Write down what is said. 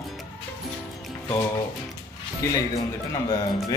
So கீழே இது வந்துட்டு நம்ம.